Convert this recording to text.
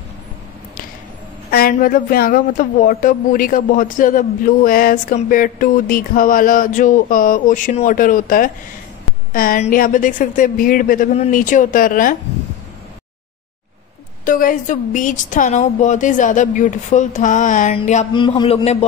And मतलब यहाँ का मतलब वाटर पुरी का बहुत ही ज़्यादा ब्लू है as compare to Digha वाला जो ओशन वाटर होता है। एंड यहाँ पे देख सकते हैं भीड़ पे, तभी हम नीचे उतर रहे हैं। तो गाइस जो बीच था ना वो बहुत ही ज़्यादा ब्यूटीफुल था। एंड यहाँ पर हम लोग ने।